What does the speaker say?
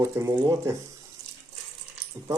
Молоти.